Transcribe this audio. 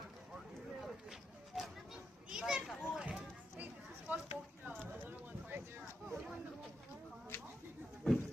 These are four.